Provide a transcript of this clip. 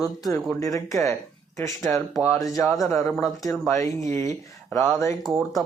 கொண்டிருக்க கிருஷ்ணர் பாரிஜாத நறுமணத்தில் மயங்கி ராதை கோர்த்த.